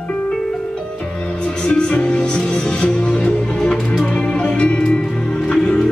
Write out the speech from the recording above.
即使生命是時無道理。